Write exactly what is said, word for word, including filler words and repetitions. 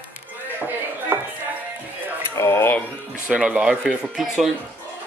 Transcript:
Og vi sender live her fra pizzaen.